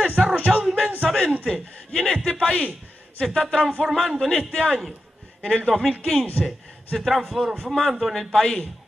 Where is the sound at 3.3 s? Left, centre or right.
Centre.